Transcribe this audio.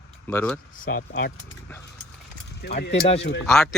बरोबर. 7, 8, 8 ते 10 शूट. 8 ते.